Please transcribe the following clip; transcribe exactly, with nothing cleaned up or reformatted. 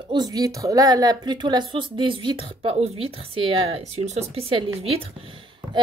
Aux huîtres. Là, là, plutôt la sauce des huîtres, pas aux huîtres, c'est euh, c'est une sauce spéciale les huîtres.